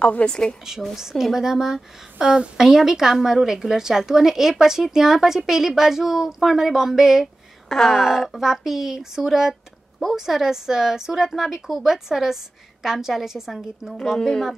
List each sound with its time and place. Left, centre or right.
0.3 s a woman's voice: left
0.9 s speech: centre
2.1 s speech: right
7.7 s speech: centre
8.0 s speech: centre
14.0 s speech: centre